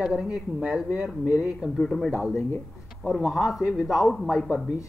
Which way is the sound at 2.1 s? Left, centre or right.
Centre.